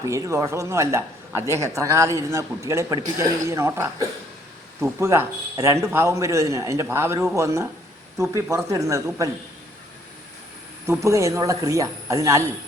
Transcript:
പേര് ദോഷമൊന്നുമല്ല. അദ്ദേഹം എത്ര കാലം ഇരുന്ന് കുട്ടികളെ പഠിപ്പിക്കാൻ എഴുതിയ നോട്ടാ. തുപ്പുക, രണ്ട് ഭാവം വരും അതിന്. അതിന്റെ ഭാവരൂപം ഒന്ന് തുപ്പി പുറത്തിടുന്നത് തുപ്പൽ, തുപ്പുക എന്നുള്ള ക്രിയ, അതിനാൽ.